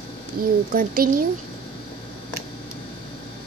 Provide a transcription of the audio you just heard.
You continue.